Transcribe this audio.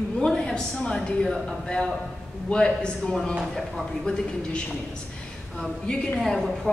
You want to have some idea about what is going on with that property, what the condition is. You can have a